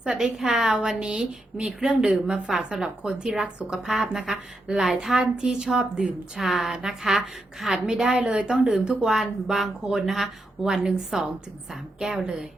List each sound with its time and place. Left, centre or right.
0.2 s a woman's voice: centre
5.0 s a woman's voice: centre
5.6 s a woman's voice: centre; by 9.0 s right
9.0 s a woman's voice: centre